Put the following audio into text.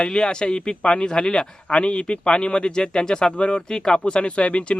अशा ई पीक पाहणी झालेल्या आणि ई पीक पाहणीमध्ये जे त्यांच्या सातबाऱ्यावरती कापूस आणि सोयाबीनची.